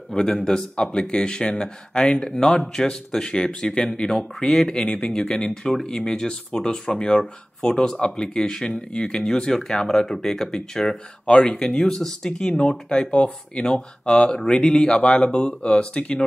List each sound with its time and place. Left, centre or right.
0.1 s speech: centre